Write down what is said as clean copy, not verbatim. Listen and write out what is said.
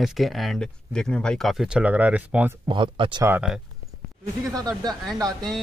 इसके, एंड देखने में भाई काफ़ी अच्छा लग रहा है, रिस्पॉन्स बहुत अच्छा आ रहा है। इसी के साथ eight the end आते हैं।